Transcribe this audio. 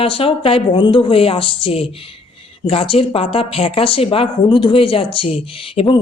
আসাও প্রায় বন্ধ হয়ে আসছে। গাছের পাতা ফ্যাকাশে বা হলুদ হয়ে যাচ্ছে এবং।